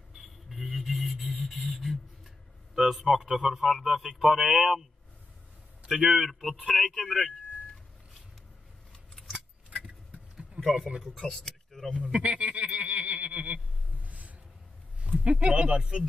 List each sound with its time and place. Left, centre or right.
0.1 s a sound: centre
3.1 s speech: centre
5.9 s a man's voice: centre
6.9 s speech: centre
9.7 s keys jangling: right
11.1 s speech: centre
12.1 s speech: right
14.0 s a sound: right
15.0 s speech: right